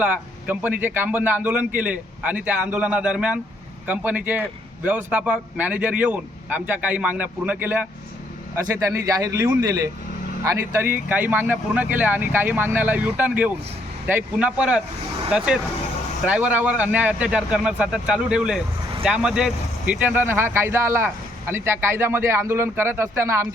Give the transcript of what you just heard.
कंपनीचे कामबंद आंदोलन केले आणि त्या आंदोलनादरम्यान कंपनीचे व्यवस्थापक, मॅनेजर येऊन आमच्या काही मागण्या पूर्ण केल्या असे त्यांनी जाहीर लिहून दिले आणि तरी काही मागण्या पूर्ण केल्या आणि काही मागण्याला युटर्न घेऊन त्याही पुन्हा परत तसेच ड्रायव्हरावर अन्याय अत्याचार करणं सतत चालू ठेवले. त्यामध्ये hit and run हा कायदा आला आणि त्या कायद्यामध्ये आंदोलन करत असताना आमच्या.